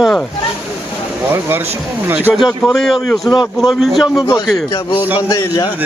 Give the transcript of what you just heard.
Abi karışık mı bunlar? Çıkacak parayı arıyorsun abi. Bulabilecek mi bakayım? Ya bu ondan değil ya.